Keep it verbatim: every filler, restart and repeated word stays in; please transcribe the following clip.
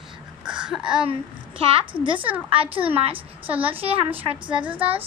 Um, cat. This is actually mine. So let's see how much hearts that does.